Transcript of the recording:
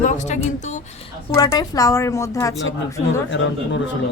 বক্সটা কিন্তু পুরাটাই ফ্লাওয়ারের মধ্যে আছে, খুব সুন্দর। অ্যারাউন্ড 1500।